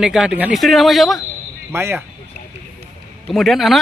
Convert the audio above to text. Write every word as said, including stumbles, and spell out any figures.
Nikah dengan istri nama siapa? Maya. Kemudian anak?